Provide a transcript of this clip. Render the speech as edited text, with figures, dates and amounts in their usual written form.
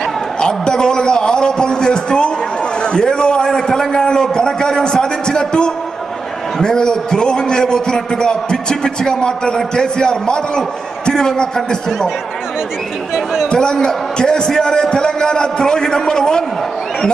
అడ్డగోలుగా ఆరోపణలు చేస్తూ ఏదో ఆయన తెలంగాణలో ఘనకార్యం సాధించినట్టు, మేమేదో ద్రోహం చేయబోతున్నట్టుగా పిచ్చి పిచ్చిగా మాట్లాడిన కేసీఆర్ మాటలు తీవ్రంగా ఖండిస్తున్నాం. కేసీఆర్ తెలంగాణ ద్రోహి నెంబర్ 1.